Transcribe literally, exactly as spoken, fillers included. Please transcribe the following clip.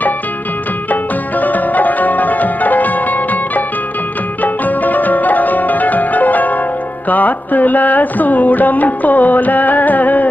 காத்துல சூடம் போல.